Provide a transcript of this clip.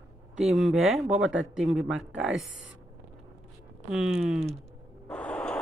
Tembe, bobata tembe makasi.